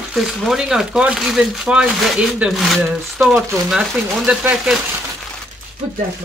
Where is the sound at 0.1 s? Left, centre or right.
Centre.